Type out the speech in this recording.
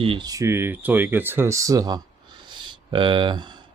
去做一个测试哈。